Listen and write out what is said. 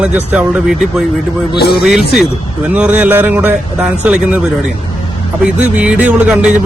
Just അവളുടെ വീട്ടിൽ പോയി ഒരു റീൽസ് ചെയ്തു. ഇവെന്ന് പറഞ്ഞാൽ എല്ലാവരും കൂടെ ഡാൻസ് കളിക്കുന്ന ഒരു പരിപാടിയുണ്ട്. അപ്പൊ ഇത് വീഡിയോ ഇവള് കണ്ടു കഴിഞ്ഞപ്പോൾ.